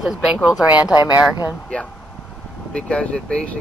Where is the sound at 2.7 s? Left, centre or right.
Centre.